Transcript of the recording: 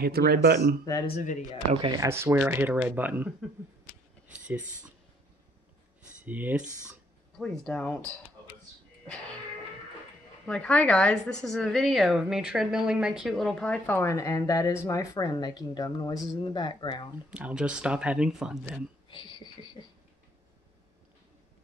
Hit the red button. That is a video. Okay, I swear I hit a red button. Sis. Sis. Please don't. Like, hi guys, this is a video of me treadmilling my cute little python, and that is my friend making dumb noises in the background. I'll just stop having fun then.